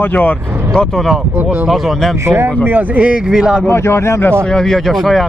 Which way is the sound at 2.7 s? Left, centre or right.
Right.